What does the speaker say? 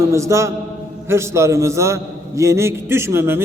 Hırslarımıza yenik düşmememiz.